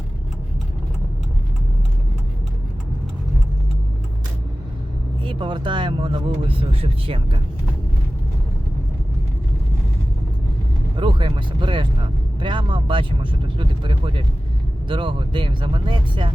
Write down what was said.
І повертаємо на вулицю Шевченка. Рухаємось обережно прямо, бачимо, що тут люди переходять дорогу, де їм заманеться.